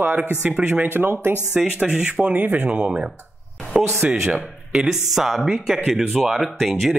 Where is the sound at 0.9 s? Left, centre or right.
Right.